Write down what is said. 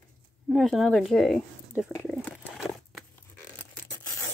And there's another J, different J.